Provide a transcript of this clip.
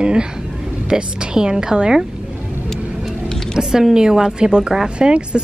In this tan color. Some new Wild Fable graphics. This